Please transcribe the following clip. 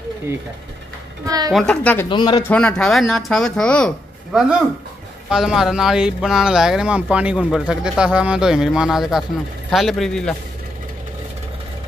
ठीक है। कौन तक तक तुम मेरे छो ना ठावे ना ठावे छो। आज हमारा नाली बनाने लायक रे, हम पानी कौन भर सकते तासा में तो मेरी माँ आज कासना ठैल प्रीति ला।